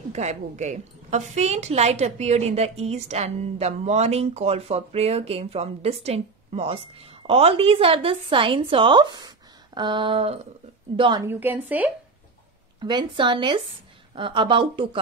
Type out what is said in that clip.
गायब हो गए। A faint light appeared in the east and the morning call for prayer came from distant mosque. All these are the signs of dawn, you can say, when sun is about to come.